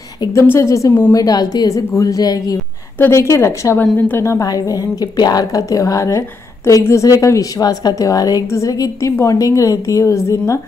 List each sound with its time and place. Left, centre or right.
0.3 s a woman's voice: left
1.1 s a woman's voice: left
3.0 s a woman's voice: left
5.0 s a woman's voice: left